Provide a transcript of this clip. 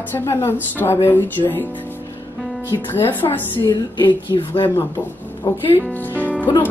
Watermelon strawberry drink ki trè fasil e ki vrèman bon. Ok? Pou nou.